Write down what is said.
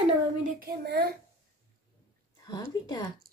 ना मम्मी, देखे ना। हाँ बेटा।